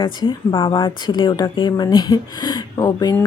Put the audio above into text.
আছে, বাবা ছেলে ওটাকে মানে ওপেন।